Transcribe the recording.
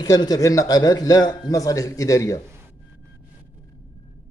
كانوا تابعين النقابات لا المصالح الإدارية.